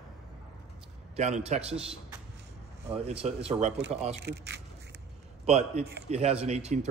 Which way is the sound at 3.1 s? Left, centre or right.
Centre.